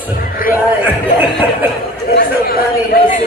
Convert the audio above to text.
Right. It's so funny.